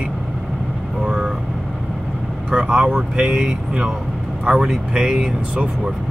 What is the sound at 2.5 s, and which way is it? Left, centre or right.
Speech, centre.